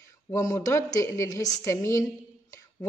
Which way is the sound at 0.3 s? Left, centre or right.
Left.